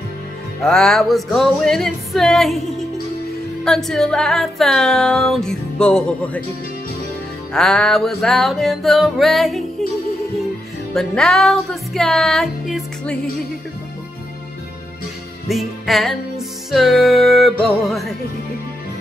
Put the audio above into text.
I was going insane until I found you, boy. I was out in the rain, but now the sky is clear. The answer, boy,